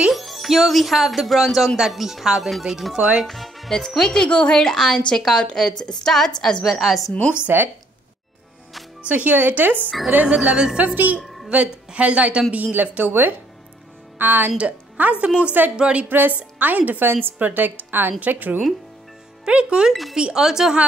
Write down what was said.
Here we have the Bronzong that we have been waiting for. Let's quickly go ahead and check out its stats as well as moveset. So here it is. It is at level 50 with held item being left over, and has the moveset Body Press, Iron Defense, Protect and Trick Room. Pretty cool. We also have